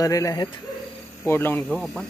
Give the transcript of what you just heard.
झालेले आहेत, बोर्ड लावून घेऊ आपण.